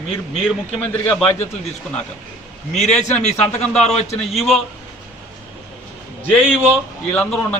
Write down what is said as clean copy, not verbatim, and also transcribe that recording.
మీరు ముఖ్యమంత్రిగా బాధ్యతలు తీసుకున్నాక మీరేసిన మీ సంతకం ద్వారా వచ్చిన ఈవో, జేఈఓ వీళ్ళందరూ.